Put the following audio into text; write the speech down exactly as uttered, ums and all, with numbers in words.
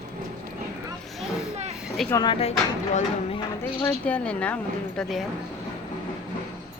এই কোনাটায় একটু জল জমে, আমাদের ঘরের দেয়ালে না, আমাদের ওটা দেয়াল।